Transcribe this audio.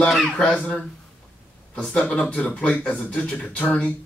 Larry Krasner for stepping up to the plate as a district attorney.